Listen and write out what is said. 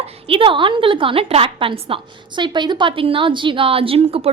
இது ஆண்களுக்கான track pants தான். ஸோ இப்போ இது பார்த்தீங்கன்னா ஜிம்க்கு.